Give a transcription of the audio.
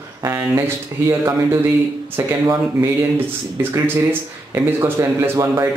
And next here coming to the second one, median discrete series, m is equals to n plus 1 by